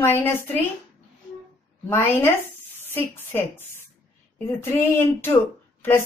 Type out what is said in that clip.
Minus 3 minus 6x. இது 3 into plus.